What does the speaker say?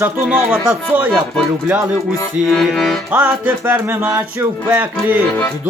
Шатунова та Цоя полюбляли усі, а тепер ми наче в пеклі.